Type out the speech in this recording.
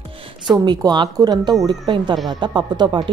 so మీకు ఆకుకూర అంతా ఉడికిపోయిన తర్వాత పప్పుతో పాటు